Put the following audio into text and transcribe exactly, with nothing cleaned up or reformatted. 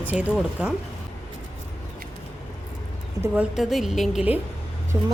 ചെയ്ത് കൊടുക്കാം. ഇതുപോലത്തത് ഇല്ലെങ്കിൽ ചുമ്മാ.